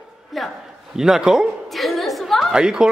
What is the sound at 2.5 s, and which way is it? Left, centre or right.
Speech, centre.